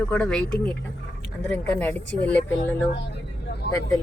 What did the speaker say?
కూడా వెయిటింగ్ ఇక్కడ. అందరూ ఇంకా నడిచి వెళ్ళే పిల్లలు, పెద్దలు.